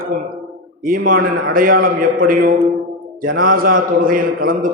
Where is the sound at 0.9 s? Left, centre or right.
Right.